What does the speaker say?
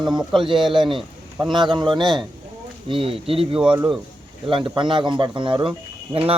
ముక్కలు చేయాలని పన్నాగంలోనే ఈ టీడీపీ వాళ్ళు ఇలాంటి పన్నాగం పడుతున్నారు. నిన్న.